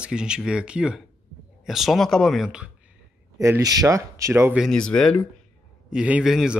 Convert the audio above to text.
Que a gente vê aqui, ó, é só no acabamento. É lixar, tirar o verniz velho e reenvernizar.